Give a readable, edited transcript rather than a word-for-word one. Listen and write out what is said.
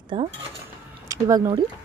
ಇವಾಗ ನೋಡಿ.